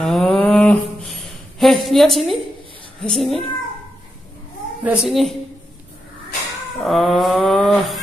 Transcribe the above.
Hei, lihat sini. Di sini. Lihat sini. Oh.